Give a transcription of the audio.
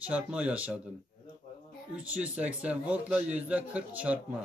Çarpma yaşadım. 380 voltla %40 çarpma.